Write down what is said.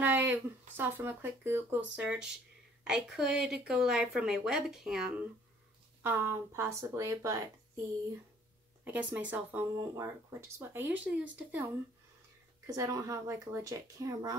I saw from a quick Google search, I could go live from my webcam, possibly, but I guess my cell phone won't work, which is what I usually use to film, because I don't have like a legit camera.